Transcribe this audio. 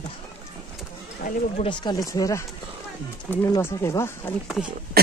अहिले पो बुढेसकालले छोएर हिँड्नु नसक्ने भयो अलिकति।